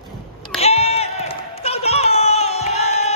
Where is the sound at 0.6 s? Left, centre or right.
Centre.